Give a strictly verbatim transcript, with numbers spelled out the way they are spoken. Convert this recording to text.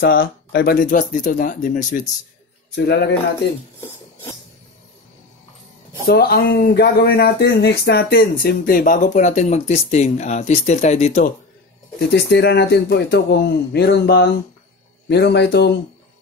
Sa five hundred watts dito na dimmer switch. So ilalagay natin. So ang gagawin natin, next natin, simple, bago po natin mag-testing, uh, tester tayo dito. Titestiran natin po ito kung meron bang, meron ba itong